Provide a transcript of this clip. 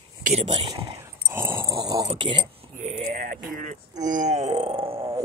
Get it, buddy. Oh, get it. Yeah, get it. Oh.